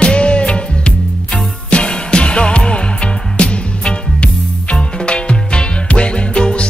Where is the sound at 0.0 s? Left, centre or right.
Left.